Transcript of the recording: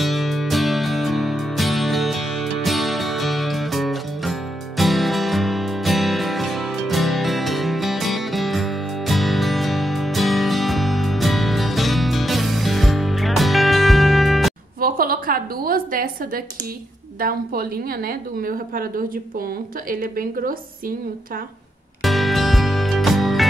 Vou colocar duas dessa daqui da ampolinha, né, do meu reparador de ponta. Ele é bem grossinho, tá?